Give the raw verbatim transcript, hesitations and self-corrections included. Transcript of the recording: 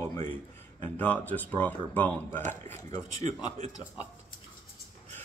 Me. And Dot just brought her bone back. Go chew on it, Dot.